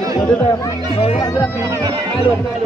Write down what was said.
Rồi tiếp theo, rồi các bạn cứ đăng ký hai lượt.